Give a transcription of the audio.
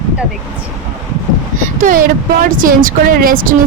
দেখছি। তো এরপর চেঞ্জ করে রেস্ট।